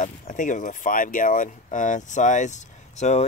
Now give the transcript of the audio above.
I think it was a 5-gallon size. So.